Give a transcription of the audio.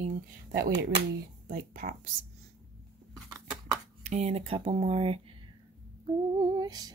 That way it really like pops. And a couple more. Ooh,